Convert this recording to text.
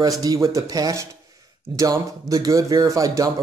SD with the patched dump, the good verified dump.